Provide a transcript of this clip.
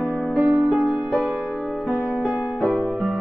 (no speech)